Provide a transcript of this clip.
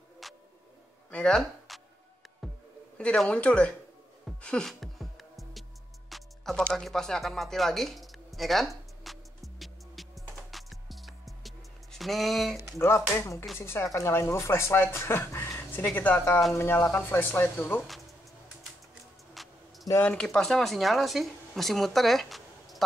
Ya kan? Ini tidak muncul deh. Apakah kipasnya akan mati lagi? Ya kan? Sini gelap ya, mungkin sini saya akan nyalain dulu flashlight. Sini kita akan menyalakan flashlight dulu. Dan kipasnya masih nyala sih, masih muter ya.